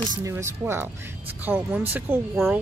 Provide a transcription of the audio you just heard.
Is new as well. It's called Whimsical Whirl.